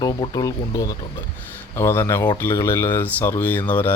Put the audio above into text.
റോബോട്ടുകൾ കൊണ്ടുവന്നിട്ടുണ്ട്. അതുപോലെ തന്നെ ഹോട്ടലുകളിൽ സെർവ് ചെയ്യുന്നവരായാലും.